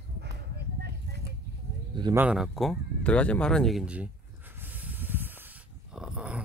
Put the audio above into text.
여기 막아놨고 들어가지 말라는 얘긴지.